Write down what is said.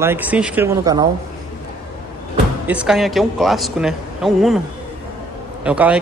Like, se inscreva no canal. Esse carrinho aqui é um clássico, né? É um Uno. É um carro.